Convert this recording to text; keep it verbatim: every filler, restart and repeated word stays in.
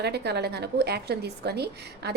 పగటి కలలు కనుక యాక్షన్ తీసుకొని.